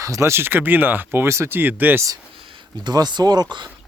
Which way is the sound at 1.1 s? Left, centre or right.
Right.